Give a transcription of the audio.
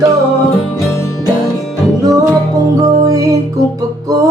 Kahit ano pang gawin kung pag.